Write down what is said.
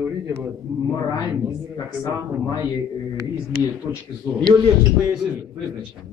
Моральність так само має різні точки зору. Ее легче пояснить. Визначення.